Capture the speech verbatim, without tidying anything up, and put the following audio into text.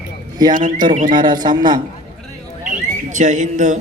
यानंतर होणारा सामना जय हिंद.